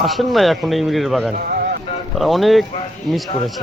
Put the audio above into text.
আসেন না এখন এই মীরের বাগানে, তারা অনেক মিস করেছে।